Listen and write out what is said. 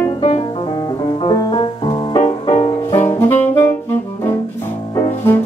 (no speech)